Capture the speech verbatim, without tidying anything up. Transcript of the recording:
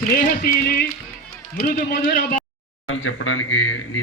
స్నేహశీలి, మృదు మధుర చెప్పడానికి.